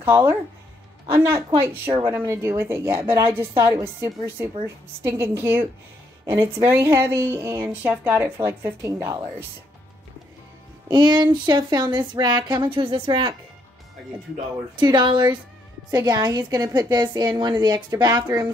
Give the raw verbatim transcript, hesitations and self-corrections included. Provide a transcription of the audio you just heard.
Collar. I'm not quite sure what I'm gonna do with it yet, but I just thought it was super, super stinking cute. And it's very heavy, and Chef got it for like fifteen dollars. And Chef found this rack. How much was this rack? I gave two dollars. two dollars. So yeah, he's gonna put this in one of the extra bathrooms.